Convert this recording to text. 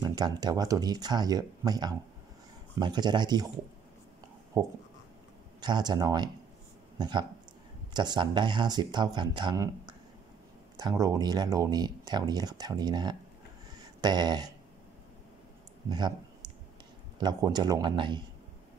เหมือนกัน แต่ว่าตัวนี้ค่าเยอะไม่เอา มันก็จะได้ที่ 6 6 ค่าจะน้อยนะครับ จัดสรรได้ 50 เท่ากันทั้ง row นี้และ row นี้แถวนี้นะครับแถวนี้นะฮะ แต่นะครับ เราควรจะลงอันไหน